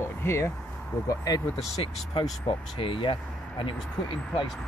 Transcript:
In here, we've got Edward VI postbox here, yeah, and it was put in place.